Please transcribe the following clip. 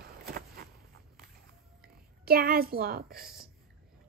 Gazlox.